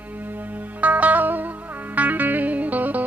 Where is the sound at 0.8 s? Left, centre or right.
Right.